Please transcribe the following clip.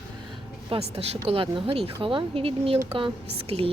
Паста шоколадно-горіхова від Мілка в склі.